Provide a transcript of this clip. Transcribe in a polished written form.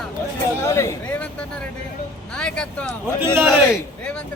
రేవంత్ అన్న రెడ్డి నాయకత్వం. రేవంత్.